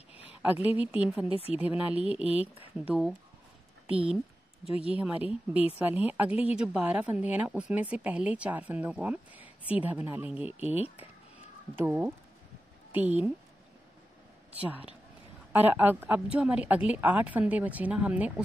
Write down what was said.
अगले भी 3 फंदे सीधे बना लिए, 1 2 3, जो ये हमारे बेस वाले हैं। अगले ये जो 12 फंदे हैं ना, उसमें से पहले 4 फंदों को हम सीधा बना लेंगे, 1 2 3 4। और अब जो हमारे अगले 8 फंदे बचे ना, हमने